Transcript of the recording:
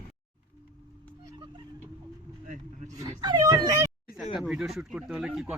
একটা video shoot করতে হলে কি।